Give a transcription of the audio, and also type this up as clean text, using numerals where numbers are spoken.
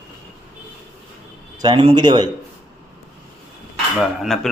ચાયણી મૂકી દે ભાઈ. અને.